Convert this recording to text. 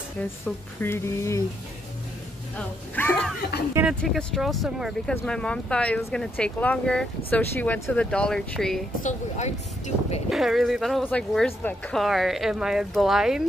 It's so pretty. Oh. I'm going to take a stroll somewhere because my mom thought it was going to take longer, so she went to the Dollar Tree. So we aren't stupid. I really thought I was like, where's the car? Am I blind?